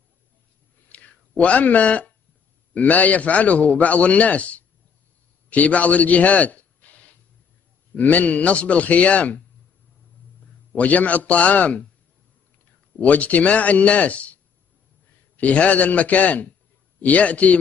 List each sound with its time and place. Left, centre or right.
0.8 s a sound: centre
2.7 s a man's voice: left
10.8 s a man's voice: left
13.0 s a man's voice: left